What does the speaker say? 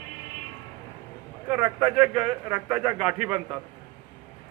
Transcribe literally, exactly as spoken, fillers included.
का रक्ताच्या ग- रक्ताच्या गाठी बनतात.